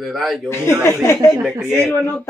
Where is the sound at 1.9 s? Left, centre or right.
Left.